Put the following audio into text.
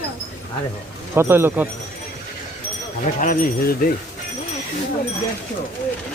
কত হইলো? কত? আমি খারাপ জিনিস দেই।